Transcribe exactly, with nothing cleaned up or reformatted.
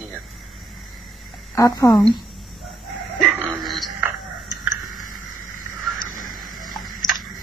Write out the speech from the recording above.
អត់ផង។